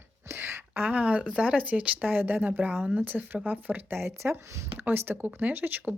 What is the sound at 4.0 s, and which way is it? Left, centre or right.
Speech, right.